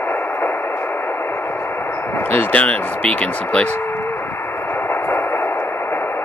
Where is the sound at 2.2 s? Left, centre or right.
Centre.